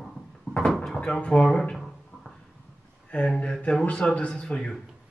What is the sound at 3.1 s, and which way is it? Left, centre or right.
A man's voice, centre.